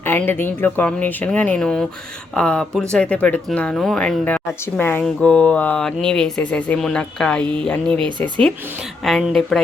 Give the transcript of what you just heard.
And దీంట్లో కాంబినేషన్గా నేను పులుసు అయితే పెడుతున్నాను. అండ్ పచ్చి మ్యాంగో అన్నీ వేసేసేసి, మునక్కాయి అన్నీ వేసేసి, అండ్ ఇప్పుడు.